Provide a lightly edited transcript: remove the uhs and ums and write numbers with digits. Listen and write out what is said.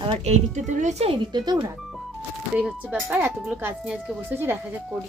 আবার এই দিকটাতে রয়েছে, এই দিকটাতেও রাখবো। তো এই হচ্ছে ব্যাপার। এতগুলো কাজ নিয়ে আজকে বসেছি, দেখা যাক করি।